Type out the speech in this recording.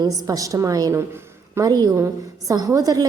స్పష్టమాయెను. మరియు సహోదరుల.